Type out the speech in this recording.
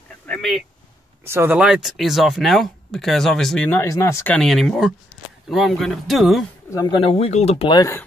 So the light is off now because obviously it's not scanning anymore. And what I'm going to do is I'm going to wiggle the plug.